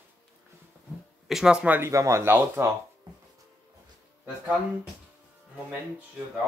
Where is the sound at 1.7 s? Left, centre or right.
Right.